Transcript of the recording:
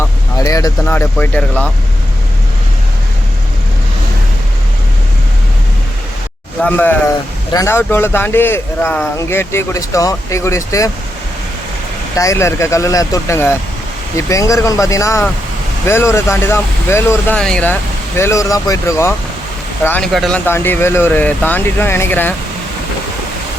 அப்படியே எடுத்தோன்னா அப்படியே போயிட்டே இருக்கலாம். நம்ம ரெண்டாவது டோலை தாண்டி அங்கேயே டீ குடிச்சிட்டோம். டீ குடிச்சிட்டு டயரில் இருக்க கல்லில் எடுத்து விட்டுங்க. இப்போ எங்கே இருக்குன்னு பார்த்தீங்கன்னா வேலூரை தாண்டி தான், வேலூர் தான் நினைக்கிறேன். வேலூர் தான் போயிட்டுருக்கோம். ராணிப்பேட்டைலாம் தாண்டி வேலூர் தாண்டிட்டோம் நினைக்கிறேன்.